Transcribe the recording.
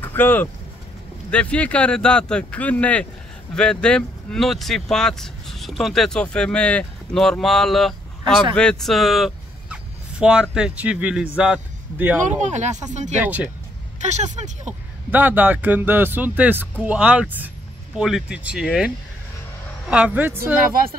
Că de fiecare dată când ne vedem, nu țipați, sunteți o femeie normală, Așa. Aveți foarte civilizat dialog. Normal, asta sunt eu. De ce? Așa sunt eu. Da, dar când sunteți cu alți politicieni, aveți... Dumneavoastră.